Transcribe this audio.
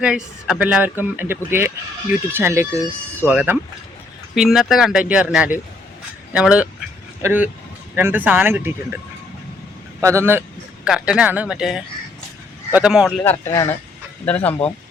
Guys, അപ്പോൾ എല്ലാവർക്കും എന്റെ പുതിയ യൂട്യൂബ് ചാനലിലേക്ക് സ്വാഗതം. അപ്പം ഇന്നത്തെ കണ്ടൻറ്റ് പറഞ്ഞാൽ നമ്മൾ ഒരു രണ്ട് സാധനം കിട്ടിയിട്ടുണ്ട്. അപ്പം അതൊന്ന് കർട്ടനാണ്, മറ്റേ ഇപ്പോഴത്തെ മോഡൽ കർട്ടനാണ്. ഇതാണ് സംഭവം.